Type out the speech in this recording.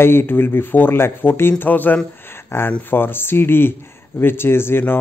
it will be 4,14,000, and for CD, which is